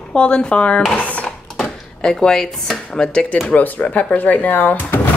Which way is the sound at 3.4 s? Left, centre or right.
Left.